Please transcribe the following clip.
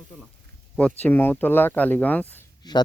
Paschim Moutala, Kaliganj.